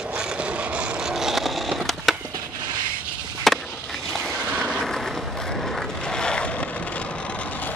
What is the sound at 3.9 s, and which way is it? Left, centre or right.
Vehicle, centre.